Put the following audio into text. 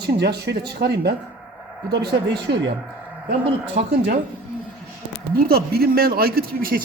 Açınca şöyle çıkarayım ben. Burada bir şeyler değişiyor ya. Ben bunu takınca burada bilinmeyen aygıt gibi bir şey.